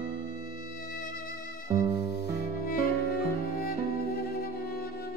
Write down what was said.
(no speech)